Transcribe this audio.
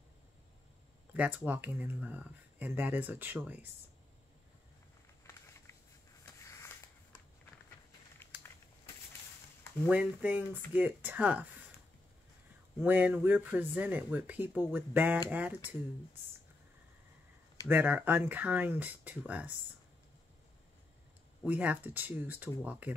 That's walking in love, and that is a choice. When things get tough, when we're presented with people with bad attitudes that are unkind to us, we have to choose to walk in.